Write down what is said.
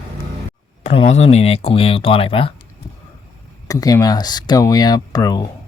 ပထမဆုံးအနေနဲ့ Google ကိုသွားလိုက်ပါ။ Google မှာ Sketchware Pro။